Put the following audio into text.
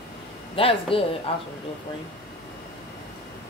That's good. I was gonna do it for you.